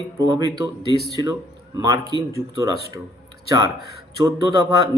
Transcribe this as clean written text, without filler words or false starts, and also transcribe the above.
প্রভাবিত দেশ ছিল মার্কিন যুক্তরাষ্ট্র। 4, 14 দফা।